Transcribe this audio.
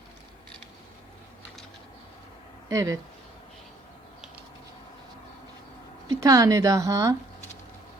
Evet. Bir tane daha.